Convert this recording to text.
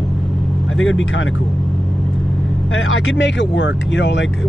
I think it'd be kind of cool. And I could make it work, you know, like